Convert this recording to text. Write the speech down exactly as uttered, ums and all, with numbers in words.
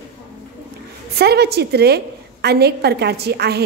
सर्व चित्रे अनेक प्रकारची आहेत.